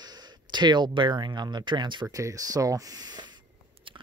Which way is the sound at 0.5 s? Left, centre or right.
Right.